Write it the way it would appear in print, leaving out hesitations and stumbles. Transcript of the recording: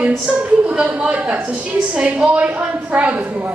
And some people don't like that, so she's saying, "Oi, I'm proud of who I